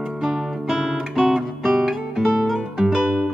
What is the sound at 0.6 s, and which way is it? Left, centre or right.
Guitar, centre.